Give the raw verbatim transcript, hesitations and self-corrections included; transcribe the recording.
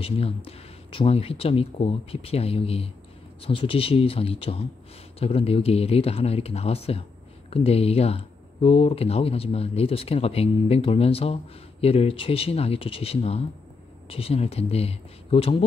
보시면 중앙에 휘점이 있고 PPI 여기 선수 지시선이 있죠. 자, 그런데 여기 레이더 하나 이렇게 나왔어요. 근데 얘가 요렇게 나오긴 하지만 레이더 스캐너가 뱅뱅 돌면서 얘를 최신화하겠죠. 최신화. 최신화할 텐데 요 정보.